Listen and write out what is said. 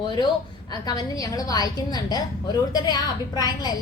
ഓരോ കമന്റും ഞങ്ങൾ വായിക്കുന്നുണ്ട്. ഓരോരുത്തരുടെ ആ അഭിപ്രായങ്ങളെല്ലാം.